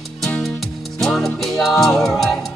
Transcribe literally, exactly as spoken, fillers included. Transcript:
It's gonna be alright.